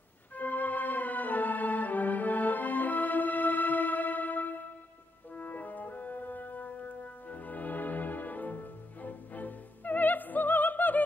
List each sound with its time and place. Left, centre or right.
0.4 s music: left
9.0 s opera: left